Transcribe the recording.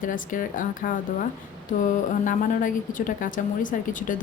আজকের খাওয়া দাওয়া। তো নামানোর আগে কিছুটা কাঁচামরিচ আর কিছুটা।